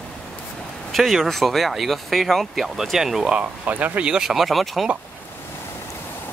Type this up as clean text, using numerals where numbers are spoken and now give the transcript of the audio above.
这就是索菲亚一个非常屌的建筑啊，好像是一个什么什么城堡。